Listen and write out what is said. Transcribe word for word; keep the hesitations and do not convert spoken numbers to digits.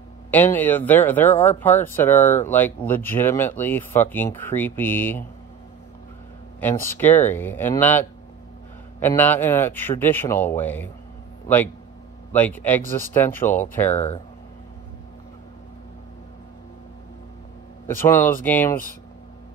And there, there are parts that are like legitimately fucking creepy and scary, and not, and not in a traditional way, like, like existential terror. It's one of those games.